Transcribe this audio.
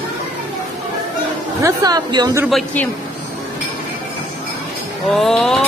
Nasıl atlıyorum? Dur bakayım. Oo.